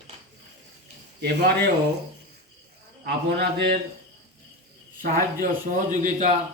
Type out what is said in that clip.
এবারেও আপনাদের সাহায্য সহযোগিতা।